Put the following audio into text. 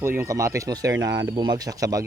Po yung kamatis mo, sir, na bumagsak sa bagyo.